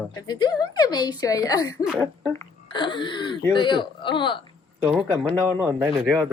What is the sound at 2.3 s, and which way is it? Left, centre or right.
Speech, centre.